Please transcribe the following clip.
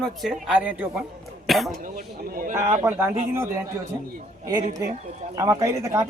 જ છે આ રેંટિયો પણ, બરાબર? આ પણ ગાંધીજીનો જ રેંટિયો છે. એ રીતે આમાં કઈ રીતે કાંટો.